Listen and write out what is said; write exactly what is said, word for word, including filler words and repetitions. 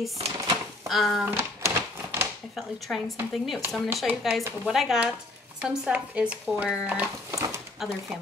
Um, I felt like trying something new. So I'm gonna show you guys what I got. Some stuff is for other family.